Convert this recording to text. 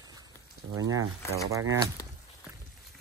Rồi nha, chào các bác nha.